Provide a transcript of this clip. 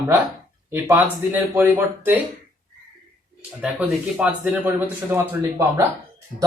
আমরা এই 5 দিনের পরিবর্তে দেখো দেখি 5 দিনের পরিবর্তে শুধুমাত্র লিখবো আমরা।